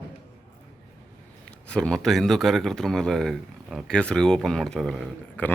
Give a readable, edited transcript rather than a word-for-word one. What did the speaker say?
Sir, ಮತ್ತೆ ಹಿಂದೂ ಕಾರ್ಯಕರ್ತರ ಮೇಲೆ ಕೇಸ್ ರಿಓಪನ್ ಮಾಡ್ತಾ ಇದ್ದಾರೆ.